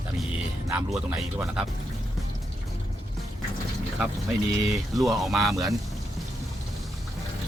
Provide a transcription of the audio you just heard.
จะมีน้ำรั่วตรงไหนอีกหรือเปล่านะครับ นี่ครับไม่มีรั่วออกมาเหมือน